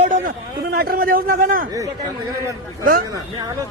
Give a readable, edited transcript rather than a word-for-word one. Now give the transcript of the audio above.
तुम्ही मॅटर मध्ये येऊच नका ना. का?